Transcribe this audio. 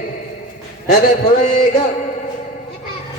Hep hep hooray, go!